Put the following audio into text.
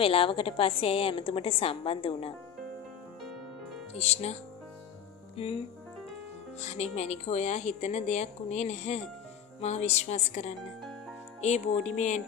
වෙලාවකට පස්සේ ඇය ඇමතුමට සම්බන්ධ වුණා. ක්‍රිෂ්ණා. අනේ මැණික, ඔයා හිතන දෙයක් උනේ නැහැ. මා විශ්වාස කරන්න. ඒ බෝඩිමේ.